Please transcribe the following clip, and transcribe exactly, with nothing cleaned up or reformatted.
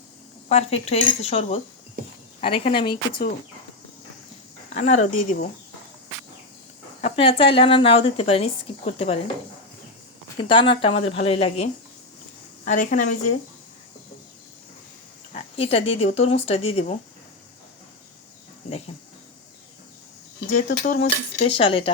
Perfect হয়ে গেছে শরবত। আর এখানে আমি কিছু আনারও দিয়ে দিব। আপনারা চাইলে আনার নাও দিতে পারেন, স্কিপ করতে পারেন, কিন্তু আনারটা আমাদের ভালোই লাগে। আর এখানে আমি যে এটা দিয়ে দিব, তরমুজটা দিয়ে দিব। দেখেন, যেহেতু তরমুজ স্পেশাল এটা।